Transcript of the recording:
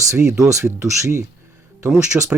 Свій досвід душі, тому що